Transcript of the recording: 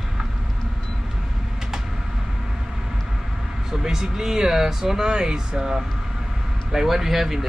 So basically, sonar is like what we have in the